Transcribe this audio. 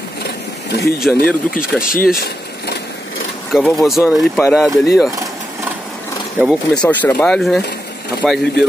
No Rio de Janeiro, Duque de Caxias. Com a vovozona ali parada ali, ó. Já vou começar os trabalhos, né? Rapaz liberou.